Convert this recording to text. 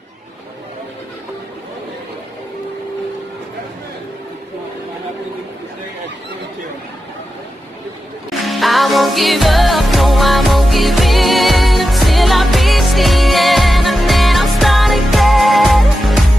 I won't give up, no, I won't give in until I reach the end, and then I'll start again.